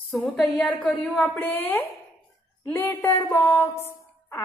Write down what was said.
શું તૈયાર કર્યું આપણે? Letter box.